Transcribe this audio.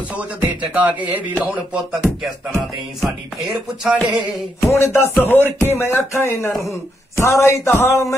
سوچدے چکا کے وی لاؤن پت، قسط نہ دئیں ساڈی فیر پچھاں گے۔ ہن دس ہور کی میں آکھاں ایہناں نوں، سارا ہی تاں حال۔